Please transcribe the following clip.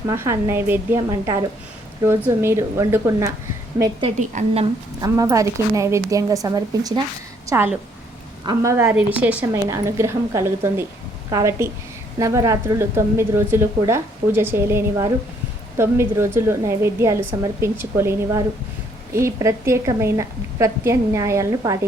మహా నైవేద్యం అంటారు. రోజు మీరు వండుకున్న మెత్తటి అన్నం అమ్మవారికి నైవేద్యంగా సమర్పించిన చాలు, అమ్మవారి విశేషమైన అనుగ్రహం కలుగుతుంది. కాబట్టి నవరాత్రులు 9 రోజులు కూడా పూజ చేయలేని వారు, 9 రోజులు నైవేద్యాలు సమర్పించుకోలేని వారు ఈ ప్రత్యేకమైన ప్రత్యామ్నాయాలను.